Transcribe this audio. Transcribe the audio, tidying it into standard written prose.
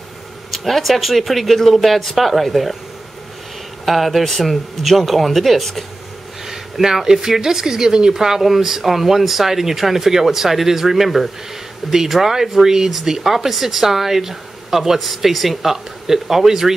That's actually a pretty good little bad spot right there. There's some junk on the disc. Now, if your disc is giving you problems on one side and you're trying to figure out what side it is, remember, the drive reads the opposite side of what's facing up. It always reads